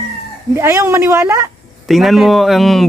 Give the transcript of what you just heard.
Hindi, ayaw maniwala. Tingnan mo ang